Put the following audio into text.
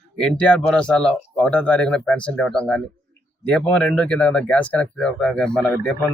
ఎన్టీఆర్ భరోసాలో 1వ తారీఖున పెన్షన్ ఇవ్వటం కానీ, దీపం 2 కింద గ్యాస్ కనెక్షన్ మన దీపం.